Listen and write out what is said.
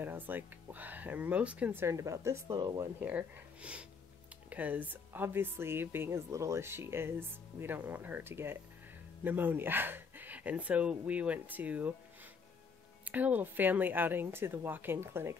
And I was like, I'm most concerned about this little one here, because obviously being as little as she is, we don't want her to get pneumonia. And so we went to a little family outing to the walk-in clinic.